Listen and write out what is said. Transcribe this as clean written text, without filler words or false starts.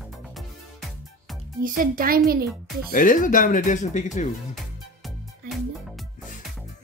You said Diamond Edition. It is a Diamond Edition Pikachu. I know.